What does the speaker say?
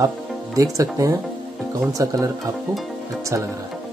आप देख सकते हैं कि कौन सा कलर आपको अच्छा लग रहा है।